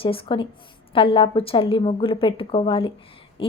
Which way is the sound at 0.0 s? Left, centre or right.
Left.